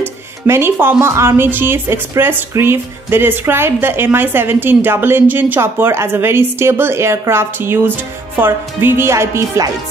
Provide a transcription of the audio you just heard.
Many former army chiefs expressed grief. They described the Mi-17 double-engine chopper as a very stable aircraft used for VVIP flights.